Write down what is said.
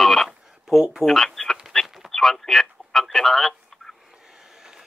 Paul 28, 29.